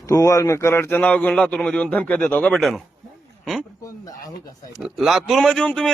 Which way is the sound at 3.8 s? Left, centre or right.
Left.